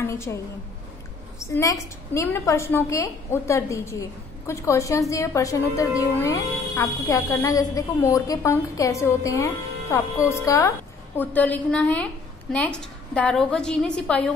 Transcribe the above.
आनी चाहिए। नेक्स्ट, निम्न प्रश्नों के उत्तर दीजिए। कुछ क्वेश्चंस दिए, प्रश्न उत्तर दिए हुए हैं, आपको क्या करना है। जैसे देखो, मोर के पंख कैसे होते हैं, तो आपको उसका उत्तर लिखना है। नेक्स्ट, दारोगा जी ने सिपाहियों।